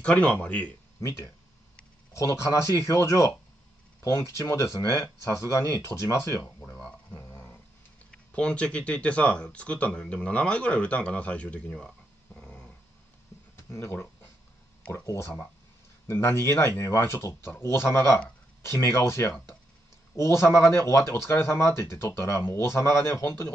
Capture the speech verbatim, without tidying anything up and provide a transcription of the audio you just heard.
怒りのあまり、見て。この悲しい表情。ポン吉もですね、さすがに閉じますよ、これは。うん、ポンチェキって言ってさ、作ったんだけど、でもななまいぐらい売れたんかな、最終的には。うん、で、これ、これ王様。で、何気ないね、ワンショット撮ったら王様が決め顔しやがった。王様がね、終わってお疲れ様って言って撮ったら、もう王様がね、本当に。